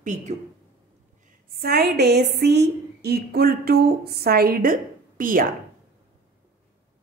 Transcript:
PQ. Side AC equal to side PR.